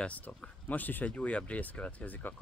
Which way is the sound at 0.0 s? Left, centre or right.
Centre.